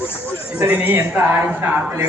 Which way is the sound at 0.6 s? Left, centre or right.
Right.